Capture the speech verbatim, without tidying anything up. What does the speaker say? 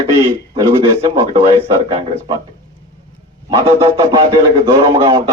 ఒకటి తెలుగుదేశం, ఒకటి వైఎస్ఆర్ కాంగ్రెస్ పార్టీ. మతతత్వ పార్టీలకు దూరంగా ఉంటా.